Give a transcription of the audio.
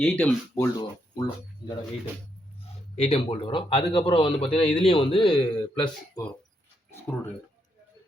8mm bolt வரும் உள்ள. இந்த இடம் 8mm bolt வரும். அதுக்கப்புறம் வந்து பார்த்தீங்கன்னா இதுலேயும் வந்து ப்ளஸ் வரும் ஸ்க்ரூ ட்ரைவர்.